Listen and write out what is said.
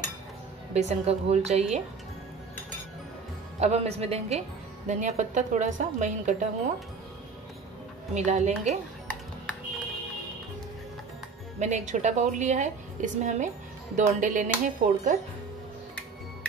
बेसन का घोल चाहिए। अब हम इसमें देंगे धनिया पत्ता थोड़ा सा महीन कटा हुआ, मिला लेंगे। मैंने एक छोटा बाउल लिया है, इसमें हमें 2 अंडे लेने हैं फोड़कर।